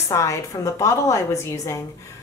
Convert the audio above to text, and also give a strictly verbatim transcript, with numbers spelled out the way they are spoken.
Side from the bottle I was using.